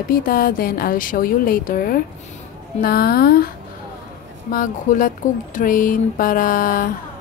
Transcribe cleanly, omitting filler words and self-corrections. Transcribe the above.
Pita, then I'll show you later na maghulat kog train para.